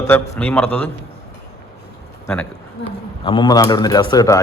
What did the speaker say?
മീൻ വറുത്തത് നിനക്ക്. അമ്മൂമ്മ താണ്ട് ഇവിടുന്ന് രസം കേട്ടോ.